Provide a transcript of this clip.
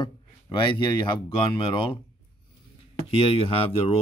Right here you have gunmetal. Here you have the